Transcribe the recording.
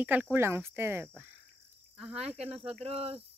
Y calculan ustedes, va. Ajá, es que nosotros.